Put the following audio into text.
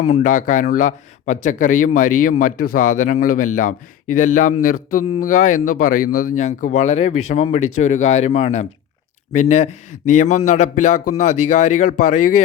ഉണ്ടാക്കാനുള്ള പച്ചക്കറിയും അരിയും മറ്റു സാധനങ്ങളുമെല്ലാം. ഇതെല്ലാം നിർത്തുക എന്ന് പറയുന്നത് ഞങ്ങൾക്ക് വളരെ വിഷമം പിടിച്ച ഒരു കാര്യമാണ്. പിന്നെ നിയമം നടപ്പിലാക്കുന്ന അധികാരികൾ പറയുകയാണ്.